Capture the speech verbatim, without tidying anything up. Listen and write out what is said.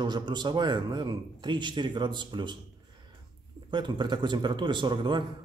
Уже плюсовая, наверное, три-четыре градуса плюс. Поэтому при такой температуре сорок два.